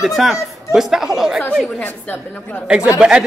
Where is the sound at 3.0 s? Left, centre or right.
Centre.